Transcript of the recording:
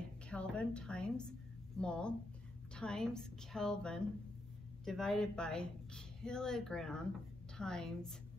Kelvin times mole times Kelvin divided by kilogram times